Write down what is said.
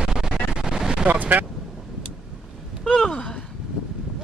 No, it's